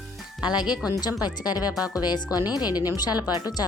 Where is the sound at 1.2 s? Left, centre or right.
Left.